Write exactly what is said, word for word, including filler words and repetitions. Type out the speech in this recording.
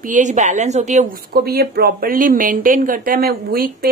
PH balance होती है उसको भी ये प्रॉपरली मेंटेन करता है। मैं वीक पे।